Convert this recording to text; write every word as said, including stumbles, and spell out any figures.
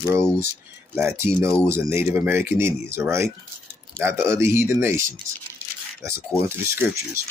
Negroes, Latinos, and Native American Indians, all right? Not the other heathen nations. That's according to the scriptures.